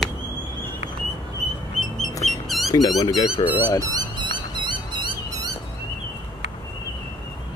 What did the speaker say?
I think they want to go for a ride.